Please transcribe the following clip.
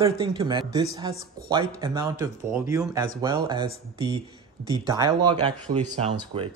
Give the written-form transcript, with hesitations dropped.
Another thing to mention, this has quite amount of volume as well as the dialogue actually sounds great.